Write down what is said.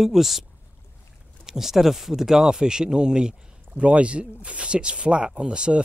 It was, instead of with the garfish, it normally rises, sits flat on the surface.